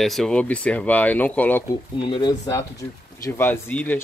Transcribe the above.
Se eu vou observar, eu não coloco o número exato de vasilhas.